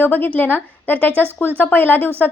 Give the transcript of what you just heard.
बघितले ना, तर त्याच्या स्कूलचा पहिला दिवसाचा.